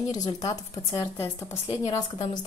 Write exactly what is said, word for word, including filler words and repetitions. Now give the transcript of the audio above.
Результатов П Ц Р-теста. Последний раз, когда мы